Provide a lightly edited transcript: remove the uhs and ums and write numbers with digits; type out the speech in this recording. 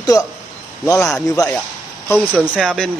Tượng nó là như vậy ạ. Hông sườn xe bên.